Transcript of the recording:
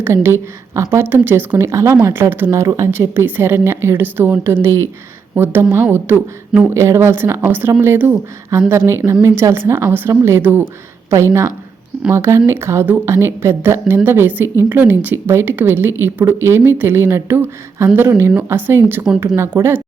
ఎందుకండి అపార్థం చేసుకుని అలా మాట్లాడుతున్నారు అని చెప్పి శరణ్య ఏడుస్తూ ఉంటుంది. వద్దమ్మా వద్దు, నువ్వు ఏడవాల్సిన అవసరం లేదు, అందరినీ నమ్మించాల్సిన అవసరం లేదు. పైన మగాన్ని కాదు అని పెద్ద నింద వేసి ఇంట్లో నుంచి బయటికి వెళ్ళి ఇప్పుడు ఏమీ తెలియనట్టు అందరూ నిన్ను అసహించుకుంటున్నా కూడా.